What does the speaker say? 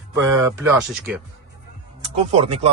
Пляшечки. Комфортний клас.